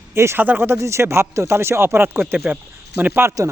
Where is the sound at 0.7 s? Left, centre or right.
Right.